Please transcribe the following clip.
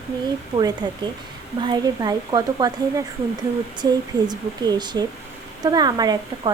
নিয়েই পড়ে থাকে। ভাইরে ভাই, কত কথাই না শুনতে হচ্ছে এই ফেসবুকে এসে। তবে আমার একটা কথা।